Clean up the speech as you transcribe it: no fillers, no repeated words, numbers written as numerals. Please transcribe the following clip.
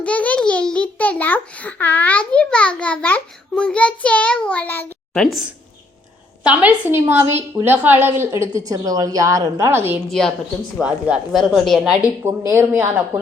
முதலில் எழுத்தெல்லாம் ஆதி பகவன் முகச்சே உலக. ஃப்ரெண்ட்ஸ், தமிழ் சினிமாவை உலக அளவில் எடுத்துச் சென்றவர்கள் யார் என்றால் அது எம்ஜிஆர் மற்றும் சிவாஜி தான். இவர்களுடைய நடிப்பும் நேர்மையான.